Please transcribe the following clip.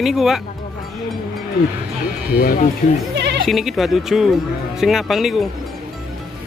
Niku, Pak. 27. Sini iki 27. Sing abang niku.